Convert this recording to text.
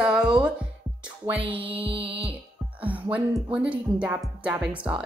So 20, when did even dabbing start?